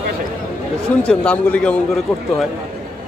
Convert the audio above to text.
শুনছেন দামগুলি কেমন করে করতে হয়।